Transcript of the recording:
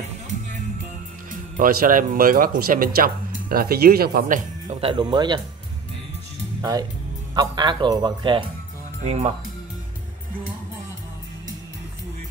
Rồi sau đây mời các bác cùng xem bên trong là phía dưới sản phẩm này, có thể đồ mới nha. Đấy, ốc ác rồi bằng khe nguyên mộc.